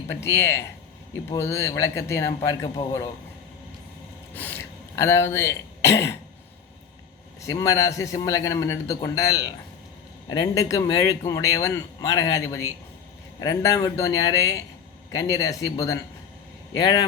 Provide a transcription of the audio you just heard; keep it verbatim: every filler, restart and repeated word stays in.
பற்றிய இப்போது விளக்கத்தை நாம் பார்க்க போகிறோம். அதாவது சிம்ம ராசி சிம்ம லக்னம் என்று எடுத்துக்கொண்டால் ரெண்டுக்கும் ஏழுக்கும் உடையவன் மாரகாதிபதி. ரெண்டாம் வீட்டவன் யாரே? கன்னிராசி புதன். ஏழாம்.